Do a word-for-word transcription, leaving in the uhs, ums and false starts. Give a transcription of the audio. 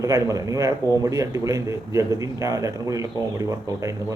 കാര്യം പറയാം. അല്ലെങ്കിൽ വേറെ കോമഡി അടിപൊളിയുണ്ട്. ജഗതിയും ലാലേട്ടനും കൂടിയുള്ള കോമഡി വർക്കൗട്ട് ആയിരുന്നു.